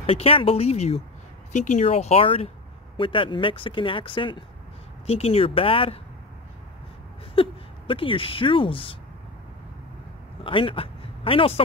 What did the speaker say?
I can't believe you, thinking you're all hard with that Mexican accent, thinking you're bad. Look at your shoes. I know some.